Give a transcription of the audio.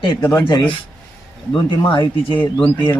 आहेत का दोन चार, दोन तीन महायुतीचे, दोन तीन.